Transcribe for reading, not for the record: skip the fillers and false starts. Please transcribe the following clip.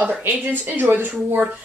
Other agents enjoy this reward.